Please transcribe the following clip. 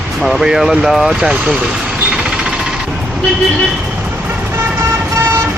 മഴ പെയ്യാനുള്ള എല്ലാ ചാൻസും ഉണ്ട്.